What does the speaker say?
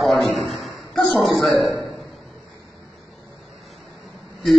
That's what he said.